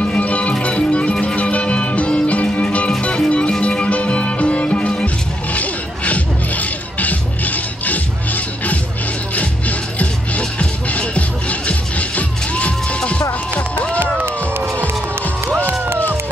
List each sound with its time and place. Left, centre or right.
0.2 s music: left
5.5 s music: left
9.3 s music: left
15.4 s music: right